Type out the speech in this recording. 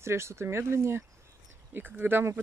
Что-то медленнее. И когда мы